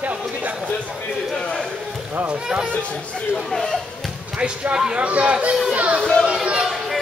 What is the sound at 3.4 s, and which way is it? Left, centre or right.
Speech, centre.